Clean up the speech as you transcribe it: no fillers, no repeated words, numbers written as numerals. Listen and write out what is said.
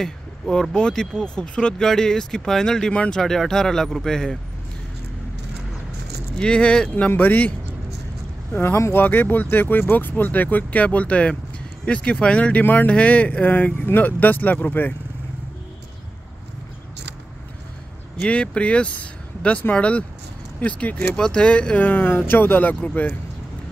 और बहुत ही खूबसूरत गाड़ी है। इसकी फाइनल डिमांड 18.5 लाख रुपए है। ये है नंबरी, हम वागे बोलते हैं, कोई बॉक्स बोलते हैं, कोई क्या बोलता है। इसकी फाइनल डिमांड है 10 लाख रुपए। ये प्रियस 10 मॉडल, इसकी कीमत है 14 लाख रुपए।